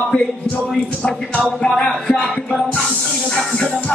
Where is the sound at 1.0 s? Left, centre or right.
Left.